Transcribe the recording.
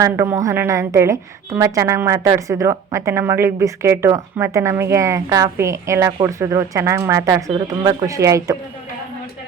ಅಂದರು ಮೋಹನಣ್ಣ ಅಂತೇಳಿ. ತುಂಬ ಚೆನ್ನಾಗಿ ಮಾತಾಡ್ಸಿದ್ರು. ಮತ್ತು ನಮ್ಮ ಮಗಳಿಗೆ ಬಿಸ್ಕೆಟು ಮತ್ತು ನಮಗೆ ಕಾಫಿ ಎಲ್ಲ ಕೊಡಿಸಿದ್ರು. ಚೆನ್ನಾಗಿ ಮಾತಾಡ್ಸಿದ್ರು, ತುಂಬ ಖುಷಿ ಆಯಿತು.